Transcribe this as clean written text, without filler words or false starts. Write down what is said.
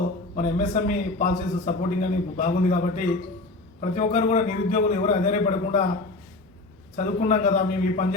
మన MSME policies supporting అని బాగుంది కాబట్టి ప్రతి ఒక్కరు కూడా నిరుద్యోగులు ఎవరు అధైర్యపడకుండా చదువుకున్నాం కదా మేము ఈ పని.